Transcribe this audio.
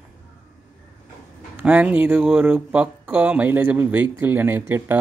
And இது ஒரு பக்கா மைலேஜபிள் வெஹிக்கிள் என்னை கேட்டால்.